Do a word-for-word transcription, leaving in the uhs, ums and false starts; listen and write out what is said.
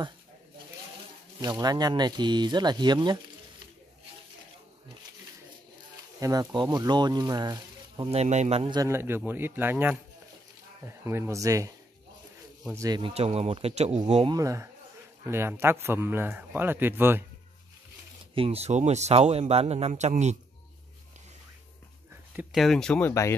Dòng lá nhăn này thì rất là hiếm nhé. Em có một lô nhưng mà hôm nay may mắn dân lại được một ít lá nhăn. Nguyên một rể. Một rể mình trồng vào một cái chậu gốm là làm tác phẩm là quá là tuyệt vời. Hình số mười sáu em bán là năm trăm nghìn. Tiếp theo hình số mười bảy.